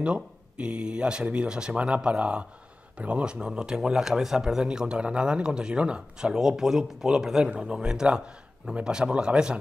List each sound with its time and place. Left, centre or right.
0.0 s speech: right
7.5 s speech: centre